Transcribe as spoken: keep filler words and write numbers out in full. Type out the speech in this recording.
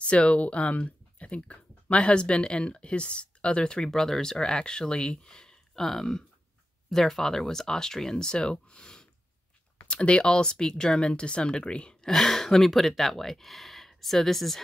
So um, I think my husband and his other three brothers are actually, um, their father was Austrian. So they all speak German to some degree. Let me put it that way. So this is